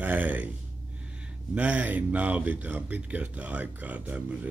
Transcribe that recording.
Näin. Näin nautitaan pitkästä aikaa tämmöisestä.